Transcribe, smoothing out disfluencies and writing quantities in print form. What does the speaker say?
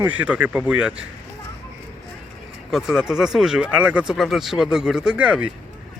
Musi trochę pobujać. Kot na to zasłużył, ale go co prawda trzyma do góry nogami.